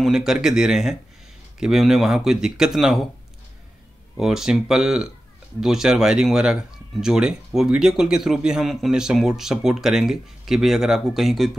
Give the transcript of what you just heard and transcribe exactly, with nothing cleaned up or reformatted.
उन्हें करके दे रहे हैं कि भाई उन्हें वहाँ कोई दिक्कत ना हो और सिंपल दो चार वायरिंग वगैरह जोड़े। वो वीडियो कॉल के थ्रू भी हम उन्हें सपोर्ट सपोर्ट करेंगे कि भाई अगर आपको कहीं कोई।